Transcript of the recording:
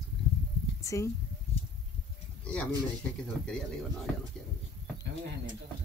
Sí. Y a mí me decían que se lo quería, le digo, no, ya no quiero. A mí me.